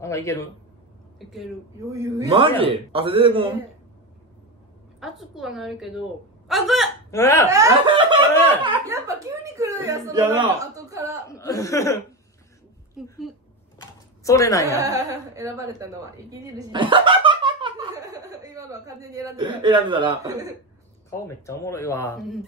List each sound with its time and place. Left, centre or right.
0.0 s a man's voice: centre
1.3 s a woman's voice: centre
2.1 s a man's voice: centre
5.0 s a woman's voice: centre
7.4 s a man's voice: centre
8.3 s speech: centre
8.6 s speech: centre
11.2 s speech: centre
13.0 s a woman's voice: centre
13.7 s a sound: centre
14.7 s a woman's voice: centre
21.1 s speech: centre